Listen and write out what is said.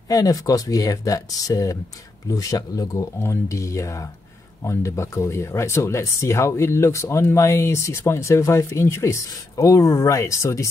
And of course we have that BluShark logo on the buckle here. Right, so let's see how it looks on my 6.75 inch wrist. Alright, so this